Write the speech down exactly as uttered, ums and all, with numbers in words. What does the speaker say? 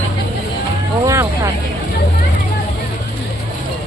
โอ้งามค่ะ